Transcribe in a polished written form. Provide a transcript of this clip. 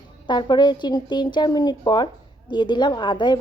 তারপরে 3-4 মিনিট পর দিয়ে দিলাম আদা।